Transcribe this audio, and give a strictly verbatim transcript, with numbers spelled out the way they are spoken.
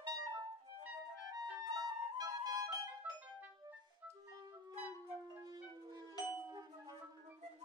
(no speech)